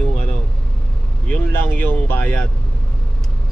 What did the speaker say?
Yung ano, yun lang yung bayad.